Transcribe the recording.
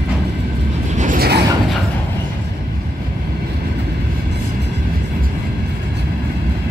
(no speech)